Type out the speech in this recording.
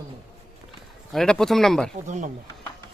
আর এটা প্রথম নাম্বার। প্রথম নম্বর।